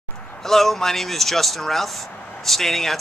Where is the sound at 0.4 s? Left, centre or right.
Centre.